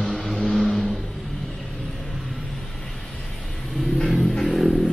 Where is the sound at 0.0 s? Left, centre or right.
Centre.